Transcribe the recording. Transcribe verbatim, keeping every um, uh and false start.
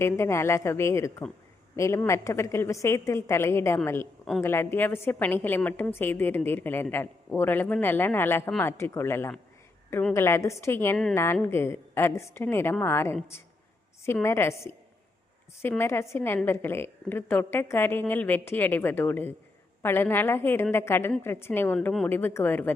நிறைந்த நாளாகவே இருக்கும். மேலும் மற்றவர்கள் விஷயத்தில் தலையிடாமல் உங்கள் அத்தியாவசிய பணிகளை மட்டும் செய்து இருந்தீர்கள் என்றால் ஓரளவு நல்ல நாளாக மாற்றிக்கொள்ளலாம். உங்கள் அதிர்ஷ்ட எண் நான்கு, அதிர்ஷ்ட நிறம் ஆரஞ்சு. சிம்மராசி. சிம்மராசி நண்பர்களே, இன்று தொட்ட காரியங்கள் வெற்றி அடைவதோடு பல நாளாக இருந்த கடன் பிரச்சனை ஒன்றும் முடிவுக்கு வருவது.